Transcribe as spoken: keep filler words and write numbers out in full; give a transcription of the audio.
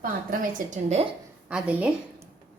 പാത്രം വെച്ചിട്ടുണ്ട്. അതിൽ.